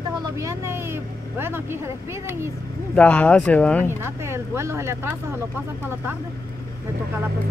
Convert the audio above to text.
Solo viene y bueno, aquí se despiden y Ajá, se van. Imagínate, el vuelo se le atrasa, se lo pasan para la tarde. Le toca a la persona.